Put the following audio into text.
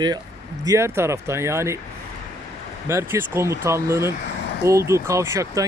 Diğer taraftan, yani Merkez Komutanlığı'nın olduğu kavşaktan.